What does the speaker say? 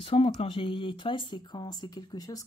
Soit moi, quand j'ai l'étoile, c'est quand c'est quelque chose.